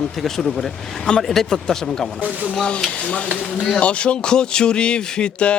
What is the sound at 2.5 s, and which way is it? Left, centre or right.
Speech, left.